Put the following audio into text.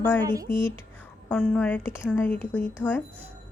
আবার রিপিট অন্য আরেকটা খেলনা রেডি করে দিতে হয়।